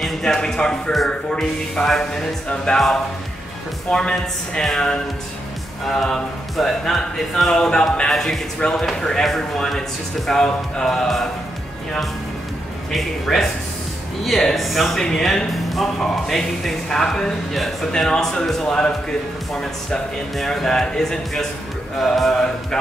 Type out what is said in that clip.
In depth, we talked for 45 minutes about performance and but it's not all about magic. It's relevant for everyone. It's just about taking risks. Yes. Jumping in. Making things happen. Yes. But then also there's a lot of good performance stuff in there that isn't just about